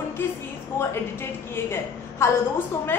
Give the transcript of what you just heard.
उनके सीन्स को एडिटेड किए गए। हेलो दोस्तों, मैं